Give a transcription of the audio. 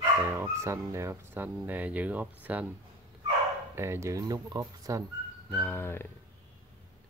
Đè option, đè option, đè giữ option, đè giữ nút option. Rồi.